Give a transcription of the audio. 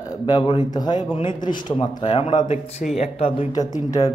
ব্যবহৃত হয় এবং নির্দিষ্ট মাত্রায়। আমরা দেখছি একটা, দুইটা, তিনটা।